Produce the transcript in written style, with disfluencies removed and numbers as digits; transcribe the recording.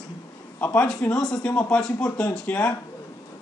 A parte de finanças tem uma parte importante, que é